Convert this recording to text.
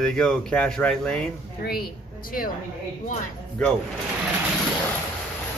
There you go, cash right lane. 3, 2, 1. Go.